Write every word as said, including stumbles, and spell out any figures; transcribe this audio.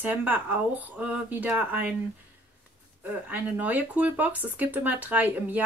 Dezember auch äh, wieder ein, äh, eine neue Coolbox. Es gibt immer drei im Jahr.